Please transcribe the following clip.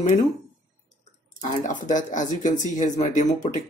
Menu, and after that, as you can see, here is my demo protect.